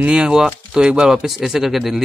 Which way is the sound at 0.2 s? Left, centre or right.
Centre.